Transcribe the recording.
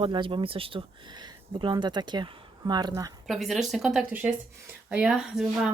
Podlać, bo mi coś tu wygląda takie marne. Prowizoryczny kontakt już jest, a ja zmywałam.